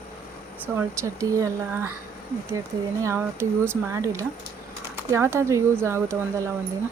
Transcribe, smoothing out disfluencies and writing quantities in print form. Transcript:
So ಅವಳ ಚಡ್ಡಿ ಎಲ್ಲ ಎತ್ತಿಡ್ತಿದ್ದೀನಿ. ಯಾವತ್ತೂ ಯೂಸ್ ಮಾಡಿಲ್ಲ, ಯಾವತ್ತಾದರೂ ಯೂಸ್ ಆಗುತ್ತೆ ಒಂದಲ್ಲ ಒಂದಿನ.